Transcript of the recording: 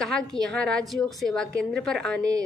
कहा कि यहाँ राजयोग सेवा केंद्र पर आने।